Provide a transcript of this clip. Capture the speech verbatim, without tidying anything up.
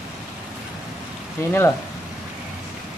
Ini loh.